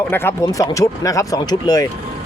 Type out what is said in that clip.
นะครับผม 2 ชุดนะครับ 2 ชุดเลย